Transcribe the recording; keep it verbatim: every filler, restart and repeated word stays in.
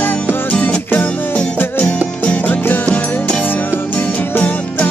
Telepaticamente, accarezzami la.